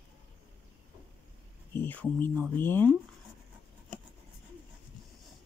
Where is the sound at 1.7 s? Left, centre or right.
Centre.